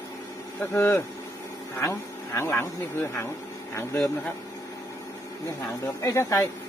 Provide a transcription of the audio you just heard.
ก็คือ หางหลังนี่คือหางเดิมนะครับ นี่หางเดิมเอ้ยช่างไก่